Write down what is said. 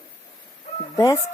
Без.